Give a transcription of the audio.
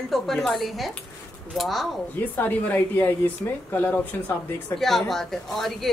Open वाले हैं। वाह, ये सारी वैरायटी आएगी इसमें, कलर ऑप्शंस आप देख सकते हैं। क्या बात है। और ये।